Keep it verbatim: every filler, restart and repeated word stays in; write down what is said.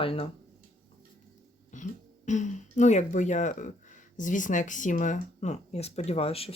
Ну, якби я, звісно, як всі ми, ну, я сподіваюся, що